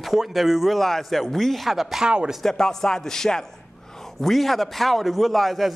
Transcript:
Important that we realize that we have the power to step outside the shadow. We have the power to realize, as